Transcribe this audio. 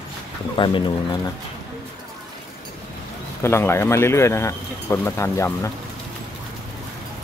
ตรงป้ายเมนูนั้นนะ ก็หลั่งไหลกันมาเรื่อยๆนะฮะคนมาทานยำนะ